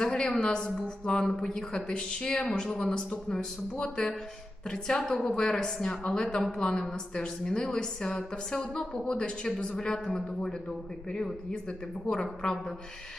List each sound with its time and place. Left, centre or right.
0.0 s a woman's voice: centre